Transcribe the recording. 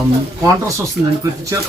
Contrast వస్తుందండి ప్రతి చీర.